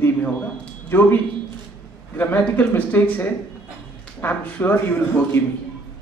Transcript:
में होगा। जो भी ग्रामेटिकल मिस्टेक्स है, I am sure you will forgive me.